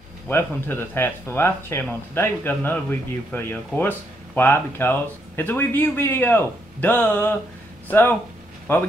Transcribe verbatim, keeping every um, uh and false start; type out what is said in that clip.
Welcome to the Tats for Life channel. Today we got another review for you, of course. Why? Because it's a review video. Duh. So, what we